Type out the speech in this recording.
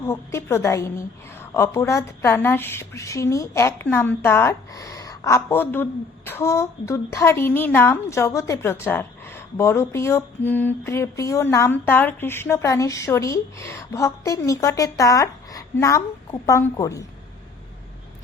ভক্তি প্রদায়িনী। অপরাধ প্রাণাশিনী এক নাম তার, আপদুদ্ধারিণী নাম জগতে প্রচার। বড় প্রিয় প্রিয় নাম তার কৃষ্ণ প্রাণেশ্বরী, ভক্তের নিকটে তার নাম কৃপাঙ্করী।